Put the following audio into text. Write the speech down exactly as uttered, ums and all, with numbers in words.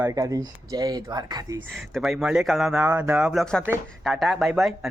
દ્વારકાધીશ. જય દ્વારકાધીશ. તો ભાઈ, મળીએ કાલના નવા નવા બ્લોગ સાથે. Tata, bye bye.